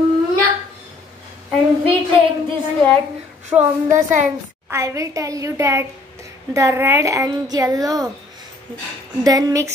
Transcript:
And we take this red from the science. I will tell you that the red and yellow then mix.